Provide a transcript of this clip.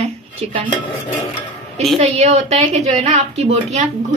Chicken. इससे ये होता है कि जो है ना आपकी बोटियां।